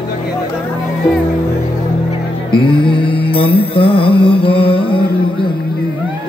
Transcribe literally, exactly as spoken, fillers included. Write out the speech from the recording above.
මං තාම වාරගන්නේ.